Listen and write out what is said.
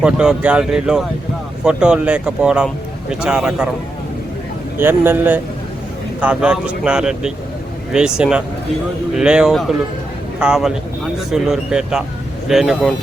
Photo గ్యాలరీలో ఫోటోలు లేకపోవడం విచారకరం. ఎమ్మెల్యే కావ్య కృష్ణారెడ్డి వేసిన లేఅవుట్లు కావలి, సూళ్లూరుపేట, రేణిగుంట.